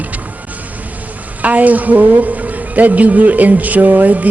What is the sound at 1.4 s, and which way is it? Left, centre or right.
Speech, right.